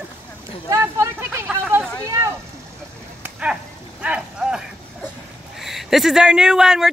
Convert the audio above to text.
Stop flutter kicking, elbows to be out. This is our new one. We're